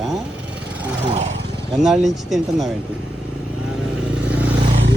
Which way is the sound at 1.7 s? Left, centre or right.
Centre.